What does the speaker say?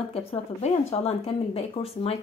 كبسولة طبية. ان شاء الله هنكمل باقي كورس.